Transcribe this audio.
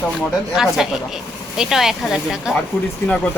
Model 1000 টাকা। এটাও 1000 টাকা। বারকোড স্ক্যানার করতে।